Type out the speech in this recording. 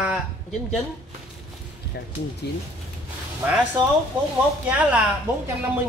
99. Cao 99. Mã số 41 giá là 450.